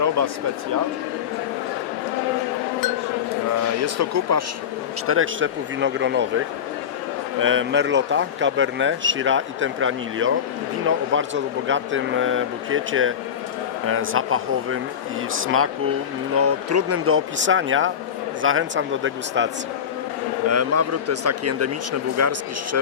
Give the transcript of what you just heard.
Roba Specjal. Jest to kupaż czterech szczepów winogronowych. Merlota, Cabernet, Shiraz i Tempranillo. Wino o bardzo bogatym bukiecie zapachowym i smaku no, trudnym do opisania. Zachęcam do degustacji. Mavrud to jest taki endemiczny bułgarski szczep.